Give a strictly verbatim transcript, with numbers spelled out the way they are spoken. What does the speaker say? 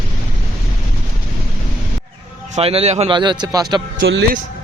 Finally এখন বাজে হচ্ছে পাঁচটা চল্লিশ।